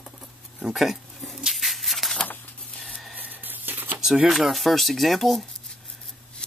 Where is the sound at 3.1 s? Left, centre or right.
Right.